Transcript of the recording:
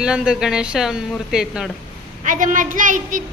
ಇಲ್ಲೊಂದು ಗಣೇಶ ಮೂರ್ತಿ ಐತ್ ನೋಡು. ಅದು ಮೊದ್ಲ ಇದ್ದಿದ್ದು.